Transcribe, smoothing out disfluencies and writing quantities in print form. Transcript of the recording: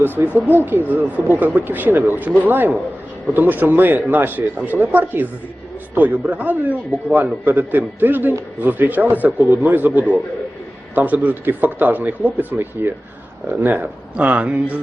Свої футболки, в футболках "Батьківщини" вели. Чому знаємо? Ну, тому що ми, наші там члени партії, з тою бригадою буквально перед тим тиждень зустрічалися коло одної забудови. Там ще дуже такий фактажний хлопець у них є, негр. А,